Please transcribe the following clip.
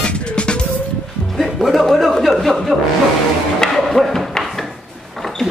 Wewe dogo, njoo, njoo, njoo. Wewe.